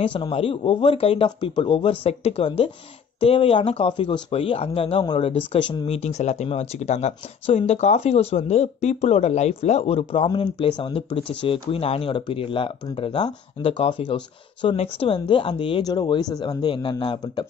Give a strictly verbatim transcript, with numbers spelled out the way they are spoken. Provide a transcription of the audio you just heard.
சொன்ன மாதிரி ஒவ்வொரு kind of people, ஒவ்வொரு செக்ட்டுக்கு வந்து தேவையான காஃபி ஹவுஸ் போய் அங்கங்கே அவங்களோட டிஸ்கஷன், மீட்டிங்ஸ் எல்லாத்தையுமே வச்சுக்கிட்டாங்க. ஸோ இந்த காஃபி ஹவுஸ் வந்து பீப்புளோட லைஃப்பில் ஒரு ப்ராமினென்ட் பிளேஸை வந்து பிடிச்சிச்சு குயின் ஆனியோட பீரியடில் அப்படின்றது தான் இந்த coffee house. So next வந்து அந்த ஏஜோட வாய்ஸஸ் வந்து என்னென்ன அப்படின்ட்டு.